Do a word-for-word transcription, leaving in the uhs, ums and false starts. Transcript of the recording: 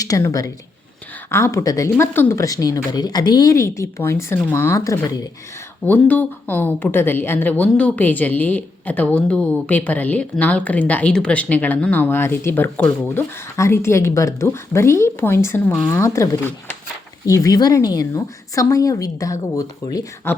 ಇಷ್ಟನ್ನು ಬರೀರಿ. ಆ ಪುಟದಲ್ಲಿ ಮತ್ತೊಂದು ಪ್ರಶ್ನೆಯನ್ನು ಬರೀರಿ. ಅದೇ ರೀತಿ ಪಾಯಿಂಟ್ಸನ್ನು ಮಾತ್ರ ಬರೀರಿ. ಒಂದು ಪುಟದಲ್ಲಿ, ಅಂದರೆ ಒಂದು ಪೇಜಲ್ಲಿ ಅಥವಾ ಒಂದು ಪೇಪರಲ್ಲಿ ನಾಲ್ಕರಿಂದ ಐದು ಪ್ರಶ್ನೆಗಳನ್ನು ನಾವು ಆ ರೀತಿ ಬರ್ಕೊಳ್ಬೋದು. ಆ ರೀತಿಯಾಗಿ ಬರೆದು ಬರೀ ಪಾಯಿಂಟ್ಸನ್ನು ಮಾತ್ರ ಬರೀರಿ. ಈ ವಿವರಣೆಯನ್ನು ಸಮಯವಿದ್ದಾಗ ಓದ್ಕೊಳ್ಳಿ. ಆ.